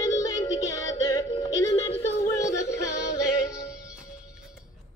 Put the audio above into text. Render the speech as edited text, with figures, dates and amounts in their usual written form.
And learn together in a magical world of colors.